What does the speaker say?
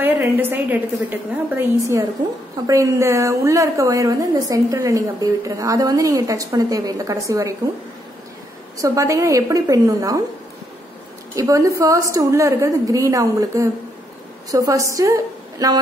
Wire ரெண்டு side எடுத்து விட்டுக்குங்க, அப்போ தான் ஈஸியாக இருக்கும். அப்புறம் இந்த உள்ளே இருக்க ஒயர் வந்து இந்த சென்டரில் நீங்கள் அப்படியே விட்டுருங்க. அதை வந்து நீங்கள் டச் பண்ண தேவையில்லை கடைசி வரைக்கும். ஸோ பார்த்தீங்கன்னா எப்படி பின்னணும்னா, இப்போ வந்து ஃபர்ஸ்ட் உள்ளே இருக்கிறது க்ரீனாக உங்களுக்கு. ஸோ ஃபர்ஸ்ட்டு நான்